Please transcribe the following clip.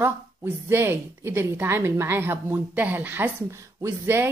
وازاي قدر يتعامل معاها بمنتهى الحسم، وازاي.